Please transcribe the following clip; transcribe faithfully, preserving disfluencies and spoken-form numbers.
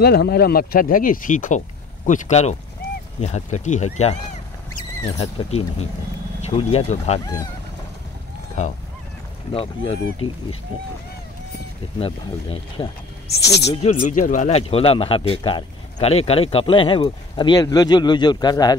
केवल हमारा मकसद है कि सीखो, कुछ करो। ये हथकटी है क्या? ये हथकटी नहीं है, छू लिया तो भाग गए। खाओ लो भैया रोटी, इसमें इसमें भर दें। अच्छा, ये लुजुर लुजुर वाला झोला महा बेकार, कड़े कड़े कपड़े हैं वो। अब ये लुजुर लुजुर कर रहा है।